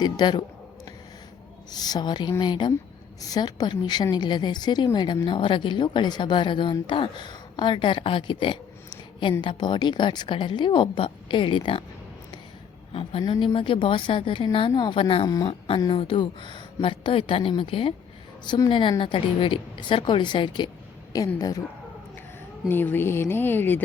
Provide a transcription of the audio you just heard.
ಇದ್ದರು. "Sorry madam, sir permission ಇಲ್ಲದೆ ಸಿರಿ ಮೇಡಂನ ಹೊರಗೆಲ್ಲೂ ಕಳಿಸಬಾರದು ಅಂತ ಆರ್ಡರ್ ಆಗಿದೆ" ಎಂದ ಬಾಡಿಗಾರ್ಡ್ಸ್ಗಳಲ್ಲಿ ಒಬ್ಬ ಹೇಳಿದ. "ಅವನು ನಿಮಗೆ ಬಾಸ್ ಆದರೆ ನಾನು ಅವನ ಅಮ್ಮ ಅನ್ನೋದು ಮರ್ತೋಯ್ತಾ ನಿಮಗೆ? ಸುಮ್ಮನೆ ನನ್ನ ತಡೀಬೇಡಿ, ಸರ್ಕೊಳ್ಳಿ ಸೈಡ್ಗೆ" ಎಂದರು. ನೀವು ಏನೇ ಹೇಳಿದರೂ.